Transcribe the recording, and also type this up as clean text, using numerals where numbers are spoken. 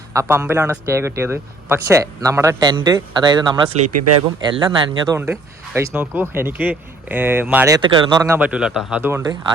ആ പമ്പിലാണ് സ്റ്റേ കിട്ടിയത്. പക്ഷേ നമ്മുടെ ടെൻറ്റ്, അതായത് നമ്മുടെ സ്ലീപ്പിംഗ് ബാഗും എല്ലാം നനഞ്ഞതുകൊണ്ട് ഗൈസ് നോക്കൂ, എനിക്ക് മഴയത്ത് കിടന്നുറങ്ങാൻ പറ്റൂല കേട്ടോ. അതുകൊണ്ട് ആ